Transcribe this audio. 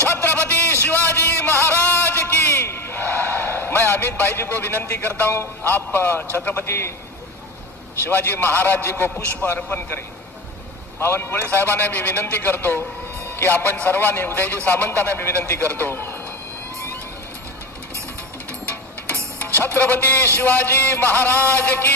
छत्रपति शिवाजी महाराज की. मैं अमित भाई जी को विनंती करता हूं, आप छत्रपति शिवाजी महाराज जी को पुष्प अर्पण करें. बावनकुळे साहेबांना मी विनंती करतो की आपण सर्वांनी, उदयजी सामंतांना मी विनंती करतो, छत्रपती शिवाजी महाराज की.